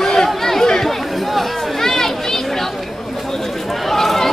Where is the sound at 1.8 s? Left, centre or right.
Centre.